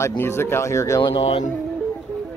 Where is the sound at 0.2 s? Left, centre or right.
Left.